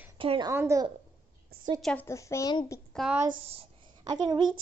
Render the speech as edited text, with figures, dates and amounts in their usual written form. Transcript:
Turn on the switch of the fan because I can reach.